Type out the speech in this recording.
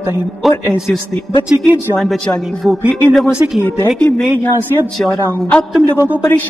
है और ऐसे उसने बच्चे की जान बचा ली। वो फिर इन लोगों से कहता है कि मैं यहाँ से अब जा रहा हूँ, अब तुम लोगों को परेशान।